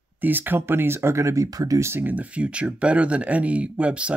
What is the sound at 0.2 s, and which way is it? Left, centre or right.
Speech, right.